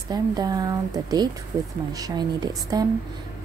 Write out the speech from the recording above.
Stamp down the date with my shiny date stamp.